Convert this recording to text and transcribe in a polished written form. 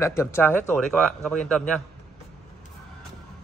Đã kiểm tra hết rồi đấy các bạn, các bác yên tâm nhá.